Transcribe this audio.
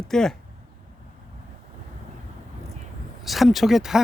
때 삼척의.